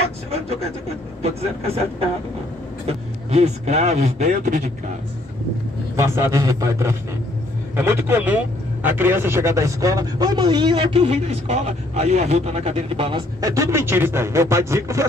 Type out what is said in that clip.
Estou dizendo que é certo ou errado, não. De escravos dentro de casa, passados de pai para filho. É muito comum a criança chegar da escola: "Oi, mãe, olha o que eu vi na escola." Aí o avô tá na cadeira de balanço. É tudo mentira isso daí. Meu pai dizia que eu fui.